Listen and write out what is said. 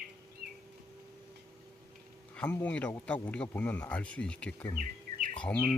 한봉이라고 딱 우리가 보면 알 수 있게끔 검은.